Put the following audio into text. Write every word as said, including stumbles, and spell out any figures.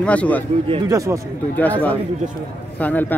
किन्नवां सूआ? दूजा सूआ। दूजा सूआ। दूजा सूआ। फाइनल।